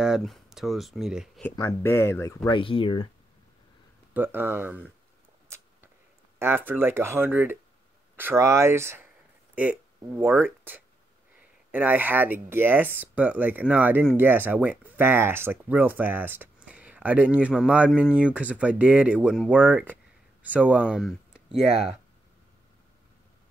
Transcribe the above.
Dad tells me to hit my bed, like right here. But after like 100 tries, it worked. And I had to guess, but like, no, I didn't guess. I went fast, like real fast. I didn't use my mod menu because if I did, it wouldn't work. So, yeah.